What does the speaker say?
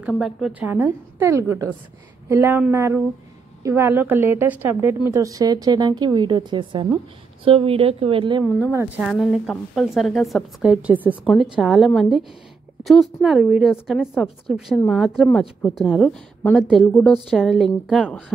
Welcome back to channel Telugu dose. ఎలా ఉన్నారు? ఇవాళ ఒక లేటెస్ట్ అప్డేట్ మీతో షేర్ చేయడానికి వీడియో చేశాను. సో వీడియోకి వెళ్ళే ముందు మన ఛానల్ని కంపల్సరీగా సబ్స్క్రైబ్ చేసేసుకోండి. చాలామంది చూస్తున్నారు వీడియోస్ కానీ సబ్స్క్రిప్షన్ మాత్రం మర్చిపోతున్నారు. మన తెలుగు డోస్ ఛానల్ ఇంకా